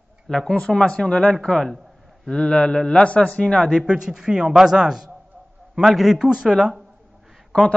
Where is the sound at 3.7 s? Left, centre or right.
Centre.